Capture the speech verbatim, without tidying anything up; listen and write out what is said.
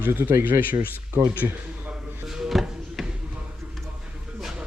Że tutaj Grzesio już skończy.